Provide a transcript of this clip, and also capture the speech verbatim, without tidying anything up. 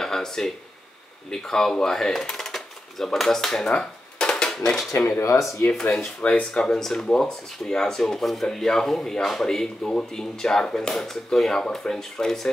यहाँ से लिखा हुआ है, ज़बरदस्त है ना। नेक्स्ट है मेरे पास ये फ्रेंच फ्राइज़ का पेंसिल बॉक्स। इसको यहाँ से ओपन कर लिया हूँ। यहाँ पर एक दो तीन चार पेंस रख सकते हो। यहाँ पर फ्रेंच फ्राइज़ है।